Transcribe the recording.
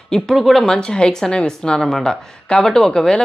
ఇప్పుడు కూడా మంచి హైక్స్ అనేవి ఇస్తున్నారన్నమాట. కాబట్టి ఒకవేళ